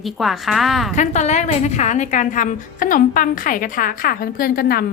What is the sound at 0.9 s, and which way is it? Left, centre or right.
A woman's voice, left.